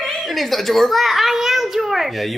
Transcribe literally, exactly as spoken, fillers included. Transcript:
Your name's not Jorf. But I am Jorf. Yeah, you.